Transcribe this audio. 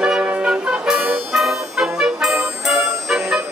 (no speech)